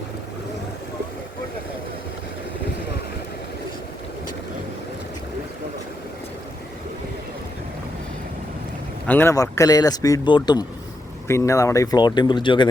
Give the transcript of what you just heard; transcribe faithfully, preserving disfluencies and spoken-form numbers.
അങ്ങനെ വർക്കലയിലെ സ്പീഡ് ബോട്ടും പിന്നെ നമ്മുടെ ഈ ഫ്ലോട്ടിംഗ് ബ്രിഡ്ജും ഒക്കെ.